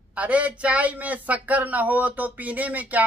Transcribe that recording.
अरे चाय में शक्कर न हो तो पीने में क्या।